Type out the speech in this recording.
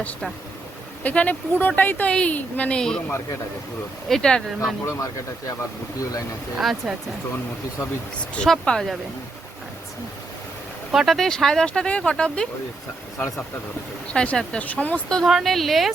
10টা। এখানে পুরোটাই তো এই মানে পুরো মার্কেট আছে পুরো। এটার মানে কাপড়ের মার্কেট আছে, আবার বুটিও লাইন আছে। আচ্ছা আচ্ছা, স্টোন মতি সবই। সব পাওয়া যাবে। আচ্ছা, কটা থেকে? 10:30 থেকে কটা অবধি? ওই 7:30 ধরে চলে। 7:30। সমস্ত ধরনের লেস।